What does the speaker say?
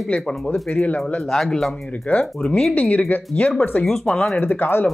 Play பண்ணும்போது பெரிய லெவல்ல லேக் இல்லாம இருக்கு. ஒரு மீட்டிங் இருக்கு, இயர்பட்ஸை யூஸ் பண்ணலாம்னு எடுத்து காதுல.